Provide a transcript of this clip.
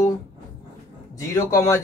0,